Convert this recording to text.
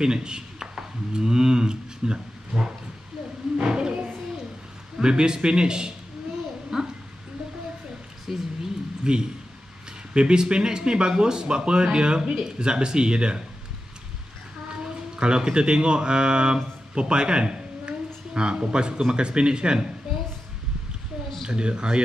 Spinach. Bismillah. Baby spinach. Huh? This is V. V. Baby spinach ni bagus sebab apa? Dia zat besi ada. Kalau kita tengok Popeye kan? Ha, Popeye suka makan spinach kan? Ada iron.